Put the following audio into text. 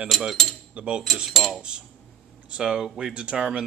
And the bolt just falls. So we've determined